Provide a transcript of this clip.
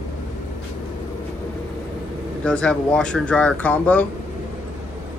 It does have a washer and dryer combo.